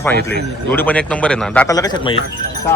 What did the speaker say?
सांगितले. जोडी पण एक नंबर आहे ना. दाताला कशात म्हणजे?